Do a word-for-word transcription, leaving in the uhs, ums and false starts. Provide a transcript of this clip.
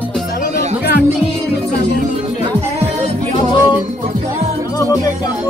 Not to me, not to you, not everybody.